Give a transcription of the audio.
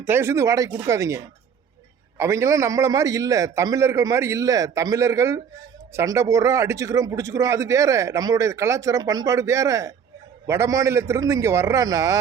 தயவு செஞ்சு வாடகை கொடுக்காதீங்க. அவங்கெல்லாம் நம்மளை மாதிரி இல்லை, தமிழர்கள் மாதிரி இல்லை. தமிழர்கள் சண்டை போடுறோம், அடிச்சுக்கிறோம், பிடிச்சிக்கிறோம், அது வேறு. நம்மளுடைய கலாச்சாரம் பண்பாடு வேறு. வட மாநிலத்திலிருந்து இங்கே வர்றான்னா.